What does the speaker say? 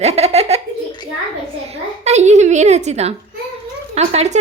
யார் கடிச்சா இப்ப? ஐயோ, மீனாட்சி தான். அவன் கடிச்ச.